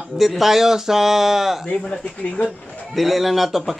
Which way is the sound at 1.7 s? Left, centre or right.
Left.